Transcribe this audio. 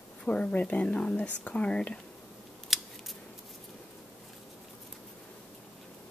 For a ribbon on this card.